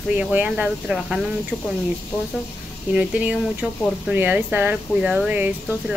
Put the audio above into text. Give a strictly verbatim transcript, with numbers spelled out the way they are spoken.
He andado trabajando mucho con mi esposo y no he tenido mucha oportunidad de estar al cuidado de estos.